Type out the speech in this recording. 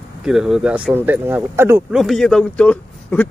Iki lho tak selentik nang aku. Aduh, lu piye tau ucul?